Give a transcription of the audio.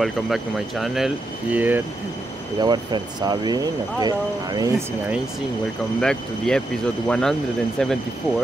Welcome back to my channel here with our friend Sabin. Okay, Hello. Amazing, amazing. Welcome back to the episode 174.